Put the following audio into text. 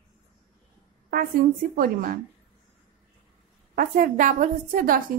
5 ইঞ্চি পরিমাণ, 5-এর ডাবল হচ্ছে 10 ইঞ্চি।